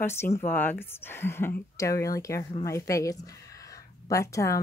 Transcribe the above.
Posting vlogs. I don't really care for my face. But